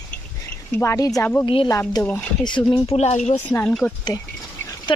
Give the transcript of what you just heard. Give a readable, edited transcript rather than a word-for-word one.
বাড়ি যাব, গিয়ে লাভ দেবো। এই সুইমিং পুলে আসবো স্নান করতে। তো।